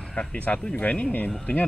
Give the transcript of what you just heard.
Kaki satu juga ini buktinya.